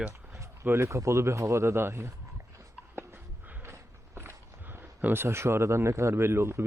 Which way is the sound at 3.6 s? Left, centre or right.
Right.